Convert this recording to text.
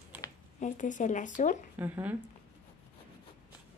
Este es el azul.